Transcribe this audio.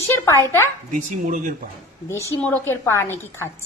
কিসের পা এটা? দেশি মোরগের পা। দেশি মোরগের পা নাকি খাচ্ছে।